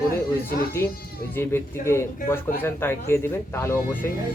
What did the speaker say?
করে ওই চিনিটি ওই যে ব্যক্তিকে বশ করতে চান তাকে খেয়ে দেবেন, তাহলে অবশ্যই।